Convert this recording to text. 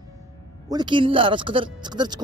ولكن لا، راه تقدر.